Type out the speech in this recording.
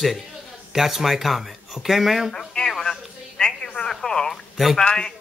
City. That's my comment. Okay, ma'am? Okay, well, thank you for the call. Thank Goodbye.